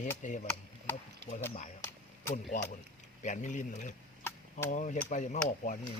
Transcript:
เฮ็ดไปแล้วบ่สบายครับพ่นกว่าพ่นเปลี่ยนมิลินเลย เอาเฮ็ดไปจะมาออกกว่านี่